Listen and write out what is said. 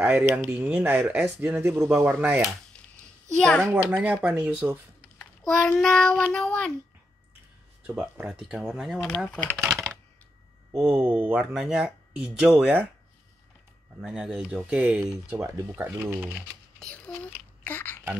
Air yang dingin, air es, dia nanti berubah warna ya? Iya. Sekarang warnanya apa nih, Yusuf? Warna warna-warni. Coba perhatikan warnanya warna apa? Oh, warnanya hijau ya. Warnanya agak hijau. Oke, coba dibuka dulu. Dibuka.